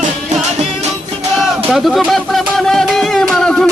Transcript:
బతుకు భద్రమనేది మనసు.